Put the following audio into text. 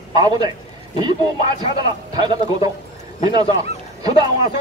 阿不对，一步马掐到了太行的口头，领导上，不当话。